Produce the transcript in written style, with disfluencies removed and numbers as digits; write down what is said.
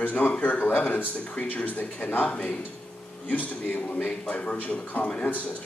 There's no empirical evidence that creatures that cannot mate used to be able to mate by virtue of a common ancestor.